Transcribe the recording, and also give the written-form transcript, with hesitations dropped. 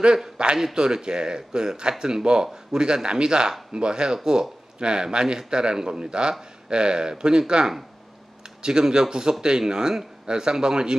많이 또 이렇게 그 같은 뭐 우리가 남이가 뭐 해갖고 많이 했다라는 겁니다. 보니까 지금 저 구속돼 있는 쌍방울.